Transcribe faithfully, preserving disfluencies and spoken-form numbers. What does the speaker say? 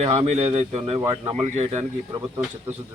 హామీలు ఏదైతే ఉన్నాయో వాటిని అమలు చేయడానికి ఈ ప్రభుత్వం చిత్తశుద్ధి.